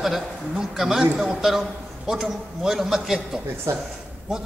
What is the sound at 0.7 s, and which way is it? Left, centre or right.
Speech, centre.